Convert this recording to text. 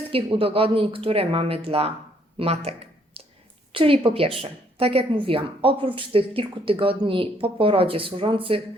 Wszystkich udogodnień, które mamy dla matek. Czyli po pierwsze, tak jak mówiłam, oprócz tych kilku tygodni po porodzie służących